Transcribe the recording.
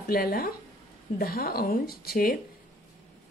आपल्याला 10 अंश छेद.